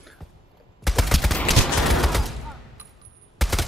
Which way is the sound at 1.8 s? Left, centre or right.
Centre.